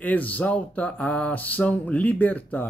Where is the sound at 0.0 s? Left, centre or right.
Centre.